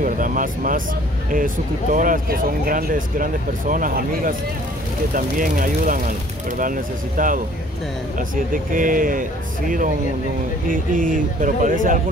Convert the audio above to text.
¿Verdad? Más suscriptoras que son grandes, grandes personas, amigas que también ayudan al, ¿verdad?, al necesitado. Sí. Así es de que sí, pero padece alguna.